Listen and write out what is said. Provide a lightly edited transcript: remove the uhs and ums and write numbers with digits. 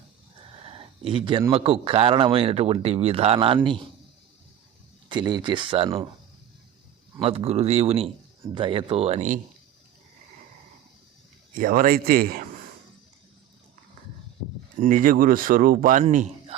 ఈ జన్మకు కారణమైనటువంటి విధానాన్ని తెలియచేస్తాను మద్గురుదేవుని దయతో అని. ఎవరైతే నిజగురు స్వరూపాన్ని